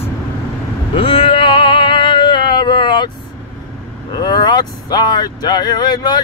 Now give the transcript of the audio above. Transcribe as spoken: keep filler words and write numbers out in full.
I am rocks, rocks, I tell you in my.